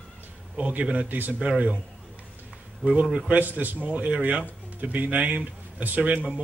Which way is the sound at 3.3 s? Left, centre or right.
Right.